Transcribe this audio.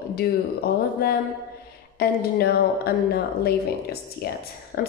Do all of them. And no, I'm not leaving just yet. I'm